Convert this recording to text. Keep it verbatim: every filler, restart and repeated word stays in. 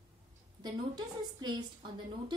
The notice is placed on the notice.